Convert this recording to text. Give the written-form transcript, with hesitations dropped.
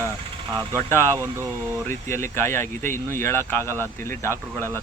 ದೊಡ್ಡ ಒಂದು ರೀತಿಯಲ್ಲಿ ಗಾಯ ಆಗಿದೆ, ಇನ್ನೂ ಹೇಳೋಕ್ಕಾಗಲ್ಲ ಅಂತೇಳಿ ಡಾಕ್ಟ್ರುಗಳೆಲ್ಲ.